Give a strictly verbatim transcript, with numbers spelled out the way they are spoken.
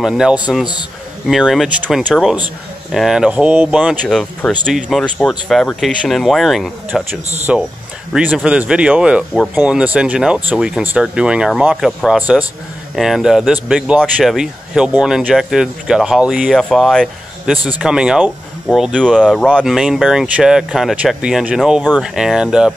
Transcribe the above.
Nelson's mirror image twin turbos, and a whole bunch of Prestige Motorsports fabrication and wiring touches. So, reason for this video, uh, we're pulling this engine out so we can start doing our mock-up process. And uh, this big block Chevy, Hilborn injected, got a Holley E F I. This is coming out. We'll do a rod and main bearing check, kind of check the engine over, and uh,